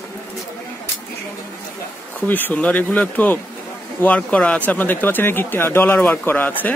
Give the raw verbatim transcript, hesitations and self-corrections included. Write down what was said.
খুবই সুন্দর। এগুলো একটু ওয়ার্ক করা আছে, আপনারা দেখতে পাচ্ছেন কি ডলার ওয়ার্ক করা আছে।